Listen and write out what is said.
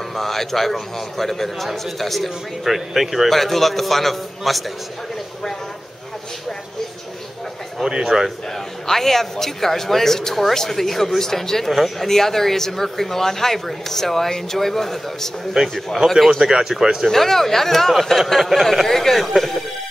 I drive them home quite a bit in terms of testing. Great. Thank you very much. But I do love the fun of Mustangs. What do you drive? I have two cars. One is a Taurus with an EcoBoost engine, and the other is a Mercury Milan hybrid. So I enjoy both of those. Thank you. I hope that wasn't a gotcha question. No, not at all. Very good.